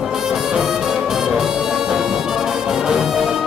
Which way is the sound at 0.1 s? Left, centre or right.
Centre.